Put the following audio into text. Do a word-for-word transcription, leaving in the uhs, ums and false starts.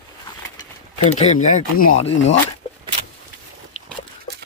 Thêm thêm vậy cũng mò đi nữa.